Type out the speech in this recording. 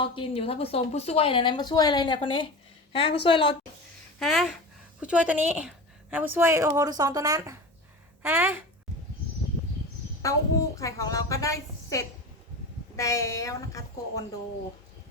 กินอยู่ท่านผู้ชมผู้ช่วยเนี่ยนะมาช่วยอะไรเนี่ยคนนี้ฮะผู้ช่วยรอ ฮะผู้ช่วยตัวนี้ฮะผู้ช่วยโอ้โหดูสองตัวนั้น ฮะ เต้าหู้ไข่ของเราก็ได้เสร็จ แล้วนะคะทุกคนดู